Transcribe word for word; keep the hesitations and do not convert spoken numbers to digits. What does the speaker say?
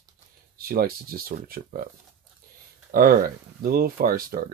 She likes to just sort of trip up. All right, the little fire starter.